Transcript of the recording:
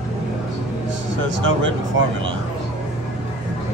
So it's no written formula.